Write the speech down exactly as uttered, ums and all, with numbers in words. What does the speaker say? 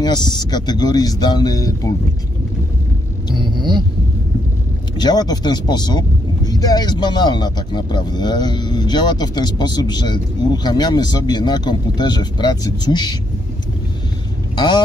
Z kategorii zdalny pulpit. Mhm. Działa to w ten sposób, idea jest banalna tak naprawdę. Działa to w ten sposób, że uruchamiamy sobie na komputerze w pracy coś, a